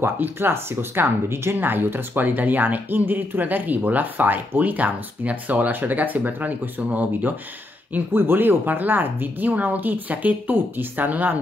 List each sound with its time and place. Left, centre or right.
0.0 s speech: right
7.9 s speech: right